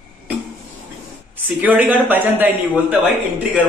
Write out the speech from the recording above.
Security guard पहचानता ही नहीं, बोलता भाई एंट्री कर।